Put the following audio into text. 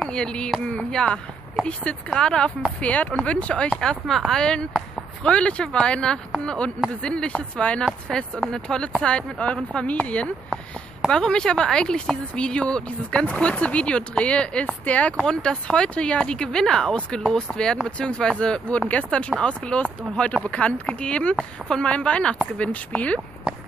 Ihr Lieben, ja, ich sitze gerade auf dem Pferd und wünsche euch erstmal allen fröhliche Weihnachten und ein besinnliches Weihnachtsfest und eine tolle Zeit mit euren Familien. Warum ich aber eigentlich dieses Video, dieses ganz kurze Video drehe, ist der Grund, dass heute ja die Gewinner ausgelost werden, beziehungsweise wurden gestern schon ausgelost und heute bekannt gegeben von meinem Weihnachtsgewinnspiel.